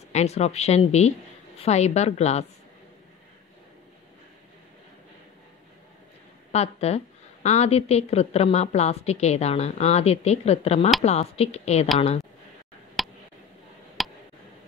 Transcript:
Answer option B, fibre glass. 10. ആദ്യത്തെ കൃത്രിമ plastic ഏതാണ്? ആദ്യത്തെ കൃത്രിമ പ്ലാസ്റ്റിക് ഏതാണ്?